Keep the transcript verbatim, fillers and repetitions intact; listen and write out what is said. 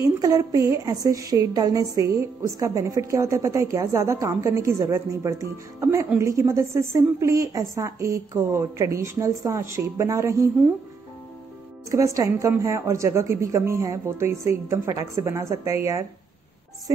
Plain colour पे ऐसे shade डालने से उसका बेनिफिट क्या होता है पता है क्या? ज़्यादा काम करने की ज़रूरत नहीं पड़ती। अब मैं उंगली की मदद से सिंपली ऐसा एक ट्रेडिशनल सा शेप बना रही हूँ। उसके पास टाइम कम है और जगह की भी कमी है, वो तो इसे एकदम फटाक से बना सकता है यार।